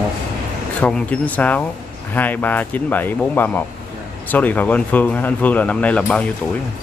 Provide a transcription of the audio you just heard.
096 2397 431. Số điện thoại của anh Phương. Anh Phương là năm nay là bao nhiêu tuổi?